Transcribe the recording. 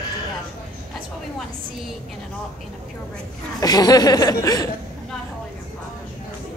Together. That's what we want to see in a purebred cow. I'm not holding her properly.